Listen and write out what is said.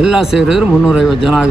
ಎಲ್ಲ ಸೇರಿದ್ರೆ 350 ಜನ.